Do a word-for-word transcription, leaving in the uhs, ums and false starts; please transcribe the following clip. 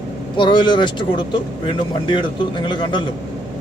പുറകിൽ റെസ്റ്റ് കൊടുത്തു, വീണ്ടും വണ്ടിയെടുത്തു. നിങ്ങൾ കണ്ടല്ലോ.